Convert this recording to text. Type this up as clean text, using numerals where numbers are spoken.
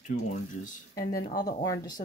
Two oranges. And then all the oranges. So